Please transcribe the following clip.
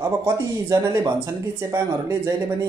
अब कतिजनाले भन्छन् कि चेपाङहरूले जहिले पनि।